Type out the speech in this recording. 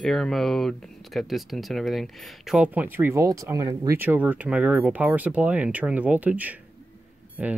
Air mode, it's got distance and everything. 12.3 volts. I'm going to reach over to my variable power supply and turn the voltage and